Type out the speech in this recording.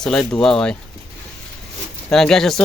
চুলায় ধোয়া হয়। তারা গ্যাসের।